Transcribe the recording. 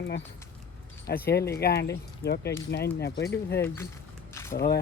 આ છેલ્લી ગાંડી જો કે નાઈને પડ્યું છે હજી. તો હવે.